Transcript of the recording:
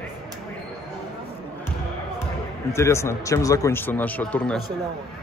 Интересно, чем закончится наше турне?